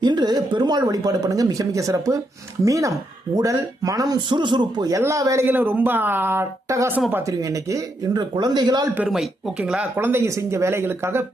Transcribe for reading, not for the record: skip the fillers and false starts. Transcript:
இன்று பெருமாள் வழிபாடு பண்ணுங்க, மிக மிக சிறப்பு. மீனம், உடல் மனம் சுறுசுறுப்பு, எல்லா வேலைகளும் ரொம்ப அட்டகாசமாக பார்த்துருவீங்க இன்னைக்கு. இன்று குழந்தைகளால் பெருமை. ஓகேங்களா? குழந்தைங்க செஞ்ச வேலைகளுக்காக.